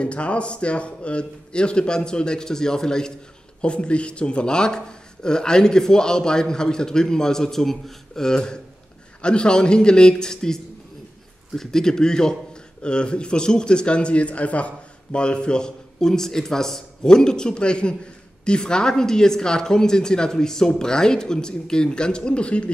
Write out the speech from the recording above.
Kommentars. Der erste Band soll nächstes Jahr vielleicht hoffentlich zum Verlag. Einige Vorarbeiten habe ich da drüben mal so zum Anschauen hingelegt, die ein bisschen dicke Bücher. Ich versuche das Ganze jetzt einfach mal für uns etwas runterzubrechen. Die Fragen, die jetzt gerade kommen, sind natürlich so breit und gehen ganz unterschiedlich.